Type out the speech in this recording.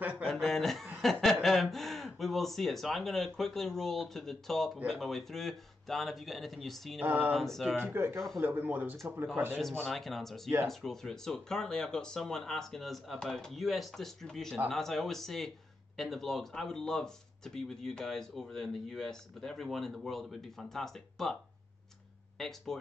And then we will see it. So I'm going to quickly roll to the top and make my way through. Dan, have you got anything you've seen and want to answer? Keep going, go up a little bit more. There was a couple of questions. There's one I can answer, so you can scroll through it. So currently I've got someone asking us about US distribution. And as I always say in the vlogs, I would love to be with you guys over there in the US, with everyone in the world. It would be fantastic. But export